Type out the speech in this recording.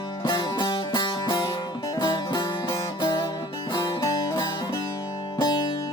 (no speech)